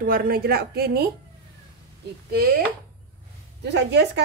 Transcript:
Warna je lah. Okey, ni. Okey. Itu saja.